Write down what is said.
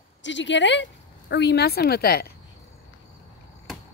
Did you get it? Or were you messing with it?